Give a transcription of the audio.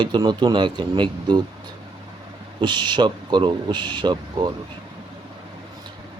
হয়তো নতুন এক মেঘদূত। উৎসব করো, উৎসব কর।